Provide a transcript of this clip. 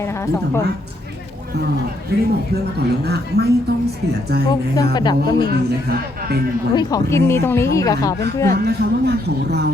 นะคะสองคน ไม่ได้บอกเพื่อนมาก่อนล่วงหน้าไม่ต้องเสียใจ พวกเครื่องประดับก็มี นะครับเพราะว่าวันนี้นะครับเป็นวัน อุ๊ยของกินมีตรงนี้อีกอะค่ะเพื่อนๆ ย้ำนะคะว่างานของเรา